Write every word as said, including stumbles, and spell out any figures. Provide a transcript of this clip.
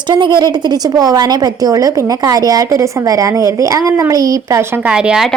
Just ഒന്ന് കയറിയിട്ട് തിരിച്ച് പോകാനേ പറ്റുള്ളൂ. പിന്നെ കാര്യമായിട്ട് ഒരു ദിവസം വരാമെന്ന് കരുതി. അങ്ങനെ നമ്മൾ ഈ പ്രാവശ്യം കാര്യമായിട്ട്.